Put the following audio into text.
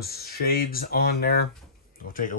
Shades on there. We'll take a